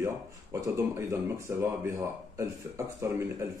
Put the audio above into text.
وتضم أيضا مكتبة بها أكثر من 1000.